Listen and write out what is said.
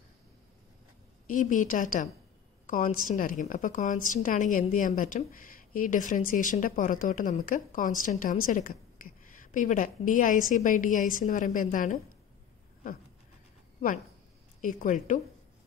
ഈ beta term constant ആയിരിക്കും. അപ്പോൾ കോൺസ്റ്റൻ്റ് ആണെങ്കിൽ എന്ത് ചെയ്യാൻ പറ്റും? ഈ ഡിഫറൻസിയേഷന്റെ പുറത്തോട്ട് നമുക്ക് കോൺസ്റ്റൻറ്റ് ടേംസ് എടുക്കാം. ഓക്കെ, അപ്പോൾ ഇവിടെ dIC by dIC എന്ന് പറയുമ്പോൾ എന്താണ്? 1 equal to.